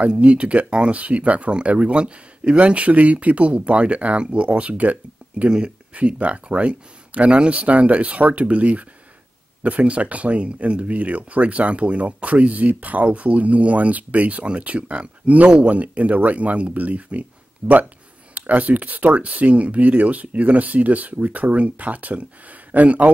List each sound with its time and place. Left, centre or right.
0.0 s speech: right